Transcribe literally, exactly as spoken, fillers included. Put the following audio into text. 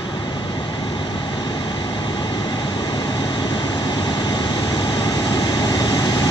(no speech)